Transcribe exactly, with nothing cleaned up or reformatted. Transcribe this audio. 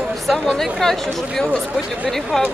Саме найкраще, щоб його Господь оберігав.